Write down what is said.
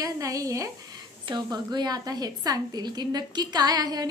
नाही आहे. सो बघूया आता, हेच सांगतील की नक्की काय आहे आणि.